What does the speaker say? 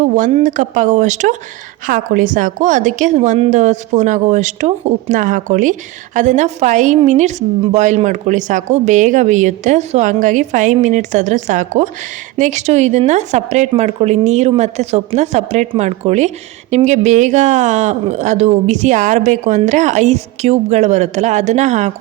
1 cup ಆಗುವಷ್ಟು ಹಾಕೊಳ್ಳಿ ಸಾಕು. ಅದಕ್ಕೆ 1 ಸ್ಪೂನ್ ಆಗುವಷ್ಟು ಉಪ್ಪನ್ನ ಹಾಕೊಳ್ಳಿ. ಅದನ್ನು 5 ಮಿನಿಟ್ಸ್ ಬಾಯ್ಲ್ ಮಾಡ್ಕೊಳ್ಳಿ ಸಾಕು, ಬೇಗ ಬೇಯುತ್ತೆ. ಸೊ ಹಂಗಾಗಿ 5 ಮಿನಿಟ್ಸ್ ಆದರೆ ಸಾಕು. ನೆಕ್ಸ್ಟು ಇದನ್ನು ಸಪ್ರೇಟ್ ಮಾಡ್ಕೊಳ್ಳಿ, ನೀರು ಮತ್ತು ಸೊಪ್ಪನ್ನ ಸಪ್ರೇಟ್ ಮಾಡ್ಕೊಳ್ಳಿ. ನಿಮಗೆ ಬೇಗ ಅದು ಬಿಸಿ ಆರಬೇಕು ಅಂದರೆ ಐಸ್ ಕ್ಯೂಬ್ಗಳು ಬರುತ್ತಲ್ಲ, ಅದನ್ನು.